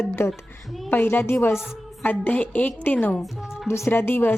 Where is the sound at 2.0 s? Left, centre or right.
Left.